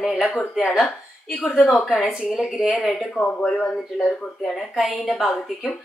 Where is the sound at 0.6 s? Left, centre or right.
Centre.